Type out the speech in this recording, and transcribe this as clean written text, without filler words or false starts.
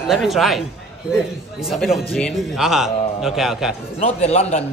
Let me try. It's a bit of gin. Okay. Not the London.